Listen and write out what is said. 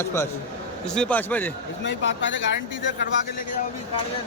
5 5, इसमें 5 5 है। इसमें ही 5 5 गारंटी से करवा के लेके जाओ अभी काट के।